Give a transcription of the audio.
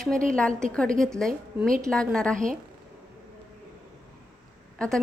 काश्मीरी लाल तिखट घेतलंय, मीठ लागणार आहे. आता.